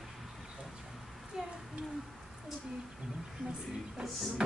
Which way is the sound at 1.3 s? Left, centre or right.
Centre.